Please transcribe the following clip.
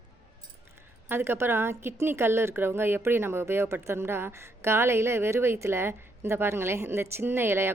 அதுக்கப்புறம் கிட்னி கல் இருக்கிறவங்க எப்படி நம்ம உபயோகப்படுத்தணும்னா, காலையில் வெறும் வயிற்றுல இந்த பாருங்களேன், இந்த சின்ன இலையாக.